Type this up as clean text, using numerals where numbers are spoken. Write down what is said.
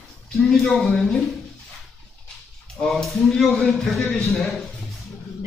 김미경 선생님? 김미경 선생님 댁에 계시네.